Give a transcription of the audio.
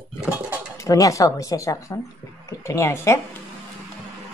ধুনীয়া চপ হৈছে, চাওকচোন কি ধুনীয়া হৈছে।